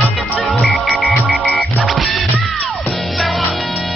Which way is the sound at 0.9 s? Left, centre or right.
Centre.